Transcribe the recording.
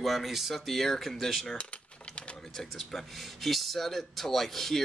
He set the air conditioner. Let me take this back. He set it to like here.